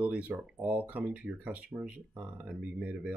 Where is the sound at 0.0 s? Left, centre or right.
Right.